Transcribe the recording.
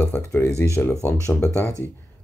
Factorization لل function بتاعتي.